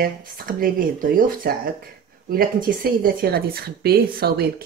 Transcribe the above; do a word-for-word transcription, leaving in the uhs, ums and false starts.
استقبلي به الضيوف تاعك، وإلا كنتي سيداتي غادي تخبيه تصاوبيه.